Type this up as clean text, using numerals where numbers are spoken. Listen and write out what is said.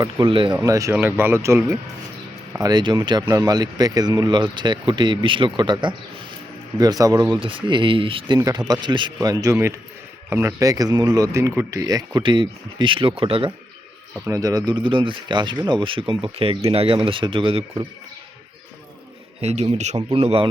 করলে অনায়াসে অনেক ভালো চলবে। আর এই জমিটি আপনার মালিক প্যাকেজ মূল্য হচ্ছে 1 কোটি 20 লক্ষ টাকা। ভিউয়ার্স, আবারও বলতেছি, এই 3 কাঠা 45 পয়েন্ট জমির আপনার প্যাকেজ মূল্য 1 কোটি 20 লক্ষ টাকা। আপনারা যারা দূর দূরান্ত থেকে আসবেন, অবশ্যই কমপক্ষে একদিন আগে আমাদের সাথে যোগাযোগ করবেন। এই জমিটি সম্পূর্ণ।